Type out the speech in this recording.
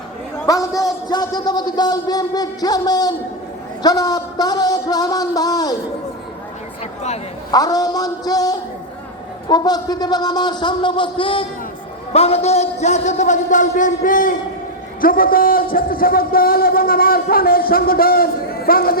বাংলাদেশ জাতীয়তাবাদী দল বিএনপির চেয়ারম্যান জনাব তারেক রহমান ভাই। আরো মঞ্চে উপস্থিত এবং আমার সামনে উপস্থিত বাংলাদেশ জাতীয়তাবাদী দল বিএনপি, যুবদল, স্বেচ্ছাসেবক দল এবং আমার প্রাণের সংগঠন বাংলাদেশ।